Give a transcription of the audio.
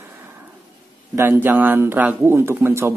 Dan jangan ragu untuk mencoba.